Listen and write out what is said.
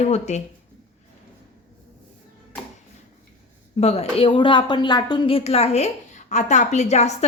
होते. बघा, एवढं आपण लाटून घेतलं आहे. आता आपले जास्त.